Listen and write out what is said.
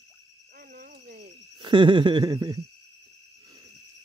Ah, não, velho.